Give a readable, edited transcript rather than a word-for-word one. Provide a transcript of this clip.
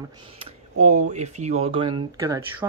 Or if you are gonna try.